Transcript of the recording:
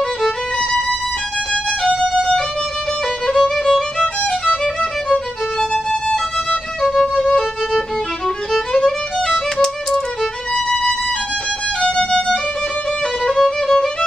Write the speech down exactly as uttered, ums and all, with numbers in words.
(no speech)